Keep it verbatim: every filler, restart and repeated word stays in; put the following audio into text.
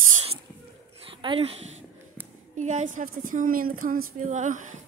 I don't. You guys have to tell me in the comments below.